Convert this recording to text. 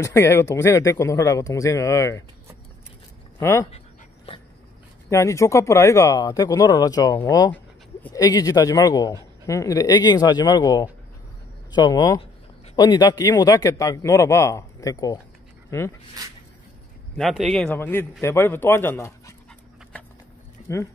야, 이거 동생을 데리고 놀으라고, 동생을. 어? 야, 니 조카뻘 아이가 데리고 놀아라, 좀, 어? 애기짓 하지 말고, 응? 이래 애기 행사 하지 말고, 좀, 어? 언니답게, 이모답게 딱 놀아봐, 데리고, 응? 나한테 애기 행사, 니 내 발 옆에 또 앉았나? 응?